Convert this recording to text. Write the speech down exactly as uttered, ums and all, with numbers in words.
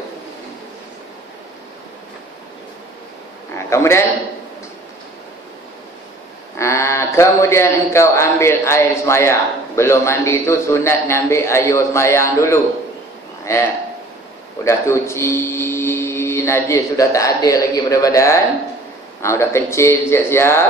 Ha, kemudian ha, kemudian engkau ambil air semayang. Belum mandi tu sunat ngambil air semayang dulu. Ha, ya. Udah cuci najis sudah tak ada lagi pada badan. Ha, udah kencing siap-siap.